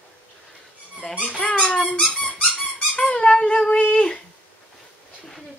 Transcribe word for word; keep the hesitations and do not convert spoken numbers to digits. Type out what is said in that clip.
There he comes. Hello, Louis.